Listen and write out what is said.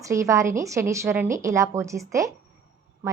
శ్రీవారిని, శనీశ్వరుణ్ణి ఇలా పూజిస్తే.